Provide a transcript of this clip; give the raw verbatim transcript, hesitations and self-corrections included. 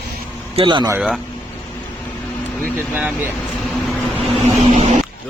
કેટલાનો આવ્યો આ? વીસ રૂપિયાના બે.